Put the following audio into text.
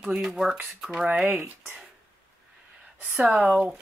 Glue works great. So